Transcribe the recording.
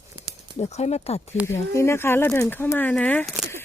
เดี๋ยวค่อยมาตัดทีเดียว นี่นะคะ เราเดินเข้ามานะ